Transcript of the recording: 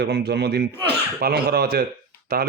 এরকম জন্মদিন পালন করা হচ্ছে, তাহলে।